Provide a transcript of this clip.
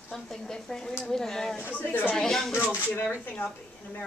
Something different? We don't know. You said there were young girls give everything up in America.